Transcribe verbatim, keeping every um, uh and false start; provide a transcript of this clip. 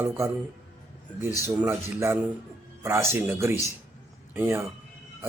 તાલુકાનું, ગીર સોમનાથ જિલ્લાનું પ્રાચીન નગરી છે. અહીંયા.